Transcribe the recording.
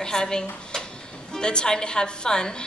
Having the time to have fun.